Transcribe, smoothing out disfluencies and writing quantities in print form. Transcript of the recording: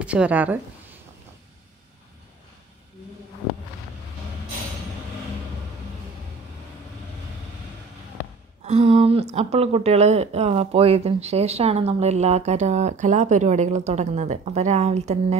തിരിച്ച് വരാറ്. അപ്പോൾ കുട്ടികൾ പോയതിന് ശേഷമാണ് നമ്മളെല്ലാ കലാപരിപാടികളും തുടങ്ങുന്നത്. അപ്പോൾ രാവിലെ തന്നെ.